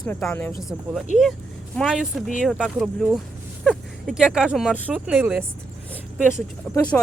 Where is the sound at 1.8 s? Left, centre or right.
Centre.